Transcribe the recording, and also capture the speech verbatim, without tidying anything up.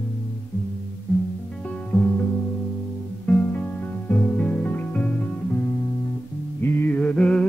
Y en